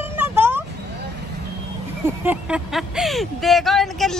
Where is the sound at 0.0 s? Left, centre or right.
Centre.